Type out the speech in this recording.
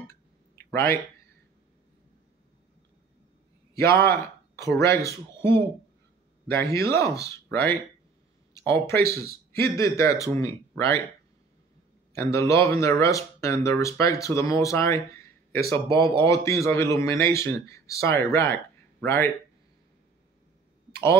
Right? Yah corrects who that he loves, right? All praises. He did that to me, right? And the love and the respect to the Most High is above all things of illumination, Sirach, right? All